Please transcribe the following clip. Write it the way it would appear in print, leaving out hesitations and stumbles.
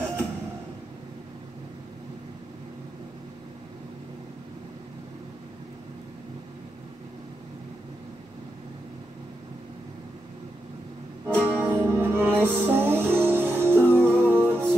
And they say the road.